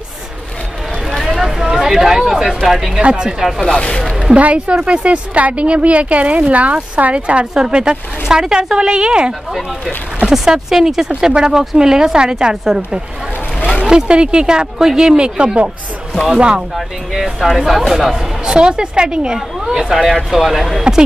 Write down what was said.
इसकी 250 से स्टार्टिंग है, 450 लास्ट। 250 रुपये से स्टार्टिंग है भैया कह रहे हैं, लास्ट 450 रुपये तक। 450 वाला ये है? सबसे नीचे। अच्छा, सबसे नीचे सबसे बड़ा बॉक्स मिलेगा 450 रुपये। तो इस तरीके का आपको ये makeup box, wow. Starting है 750 लास्ट। 100 से स्टार्टिंग है। ये 850 वाला है। अच्छा।